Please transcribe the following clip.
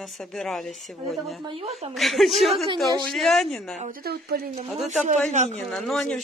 Собирали сегодня. Вот это вот мое, там еще было, Короче, вот это Ульянина. А вот это вот Полина. А вот это Полинина. Но они